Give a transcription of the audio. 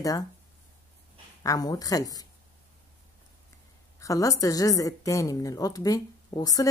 ده عمود خلفي. خلصت الجزء الثاني من القطبة ووصلت.